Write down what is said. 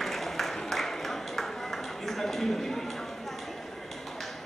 Please continue the meeting.